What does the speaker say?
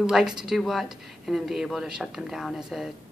Likes to do what, and then be able to shut them down as a